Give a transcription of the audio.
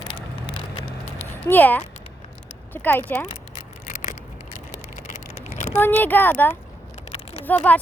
Nie. Czekajcie. No nie gada. Zobacz.